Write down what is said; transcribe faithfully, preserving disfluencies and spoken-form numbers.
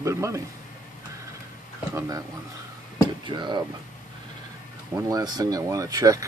Bit of money on that one. Good job. One last thing I want to check.